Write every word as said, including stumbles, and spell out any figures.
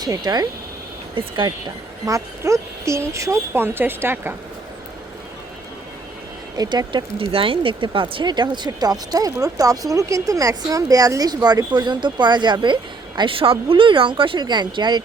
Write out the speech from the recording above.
সেটার স্কার্টটা মাত্র তিনশো পঞ্চাশ টাকা। এটা একটা ডিজাইন দেখতে পাচ্ছেন, এটা হচ্ছে টপসটা। এগুলো টপসগুলো কিন্তু ম্যাক্সিমাম বিয়াল্লিশ বডি পর্যন্ত পরা যাবে, আর সবগুলোই রং কষের গ্যারান্টি। আর।